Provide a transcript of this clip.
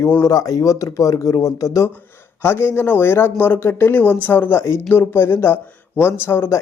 750 ರೂಪಾಯಿವರೆಗೂ ಇರುವಂಥದ್ದು. ಹಾಗೆ ಇಂದಿನ ವೈರಾಗ್ ಮಾರುಕಟ್ಟೆಯಲ್ಲಿ 1500 ರೂಪಾಯಿದಿಂದ 1000.